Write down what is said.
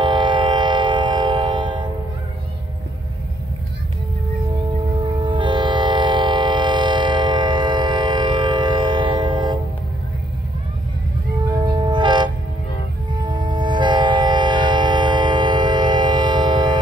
(no speech)